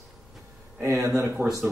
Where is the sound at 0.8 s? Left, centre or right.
Right.